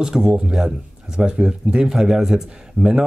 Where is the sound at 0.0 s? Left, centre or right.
Centre.